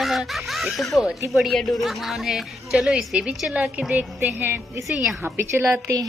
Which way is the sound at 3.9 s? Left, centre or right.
Right.